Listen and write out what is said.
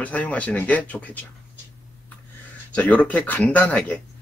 사용하시는 게 좋겠죠. 자, 이렇게 간단하게.